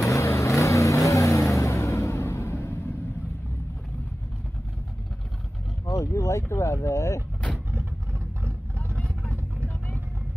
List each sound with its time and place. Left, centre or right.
0.0 s vehicle: left
5.9 s boat: left
7.5 s vehicle: right